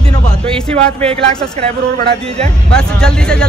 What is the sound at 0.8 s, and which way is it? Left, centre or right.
Speech, centre.